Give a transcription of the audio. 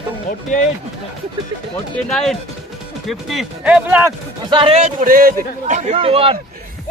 48, 49, 50. A black sir 51।